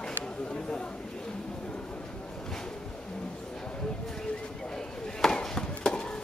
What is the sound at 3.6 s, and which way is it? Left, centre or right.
Chop, centre.